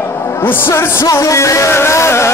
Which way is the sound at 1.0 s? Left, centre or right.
Left.